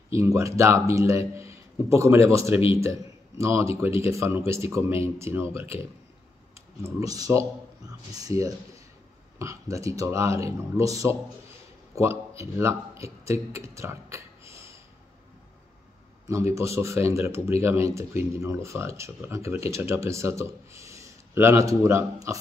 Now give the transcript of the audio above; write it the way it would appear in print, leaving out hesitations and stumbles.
Inguardabile, un po' come le vostre vite, no? Di quelli che fanno questi commenti, no? Perché non lo so, ma sia da titolare, non lo so, qua e là e trick e track. Non vi posso offendere pubblicamente, quindi non lo faccio, anche perché ci ha già pensato la natura a